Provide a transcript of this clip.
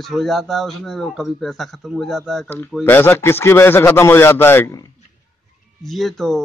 हो जाता है उसमें, कभी पैसा खत्म हो जाता है, कभी कोई। पैसा किसकी वजह से खत्म हो जाता है? ये तो।